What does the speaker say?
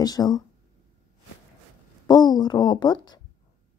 Жыл. Бұл робот.